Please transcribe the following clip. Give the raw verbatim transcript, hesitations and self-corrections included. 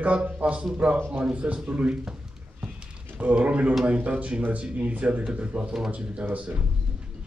Asupra manifestului romilor înaintat și inițiat de către Platforma Civică Arasel.